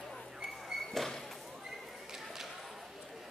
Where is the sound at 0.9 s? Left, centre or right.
Centre.